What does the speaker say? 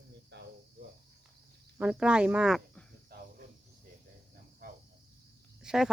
มีเตาด้วย มันใกล้มาก มีเตารุ่นพิเศษเลยนำเข้าครับ ใช่ค่ะ.